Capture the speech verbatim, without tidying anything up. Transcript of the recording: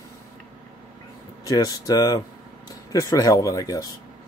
Just, uh, just for the hell of it, I guess.